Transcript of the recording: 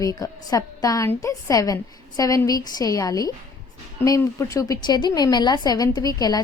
Week. సప్తా అంటే 7 weeks చేయాలి. మేము ఇప్పుడు చూపించేది మేము ఎలా 7th week ఎలా.